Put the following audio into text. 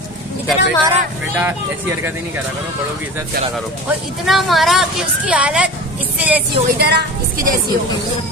इतना मारा। बेटा ऐसी हरकतें नहीं करा करो, बड़ों की इज्जत करा करो। और इतना मारा कि उसकी हालत इससे जैसी हो गई, जरा इसके जैसी हो गई।